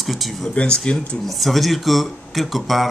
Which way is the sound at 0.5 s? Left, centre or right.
Left.